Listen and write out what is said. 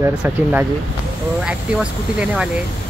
इधर सचिन दाजी, वो Activa scooty लेने वाले हैं।